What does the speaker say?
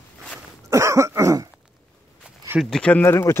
Şu dikenlerin öte.